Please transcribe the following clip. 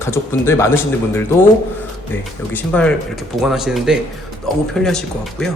가족분들 많으신 분들도 네, 여기 신발 이렇게 보관하시는데 너무 편리하실 것 같고요.